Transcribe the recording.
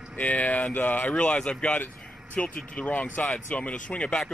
And I realize I've got it tilted to the wrong side, so I'm going to swing it back.